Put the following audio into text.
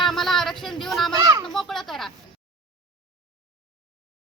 आम्हाला आरक्षण देऊन आम्हाला यातनं मोकळं करा.